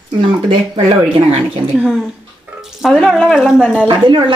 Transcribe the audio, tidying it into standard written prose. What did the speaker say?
നമുക്കിതേ വെള്ളം ഒഴിക്കണം കാണിക്കണ്ടേ. അതിലുള്ള വെള്ളം തന്നെ അല്ലേ? അതിലുള്ള.